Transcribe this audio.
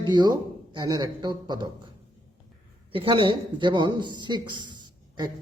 Deo N এর একটা উৎপাদক। এখানে যেমন 6।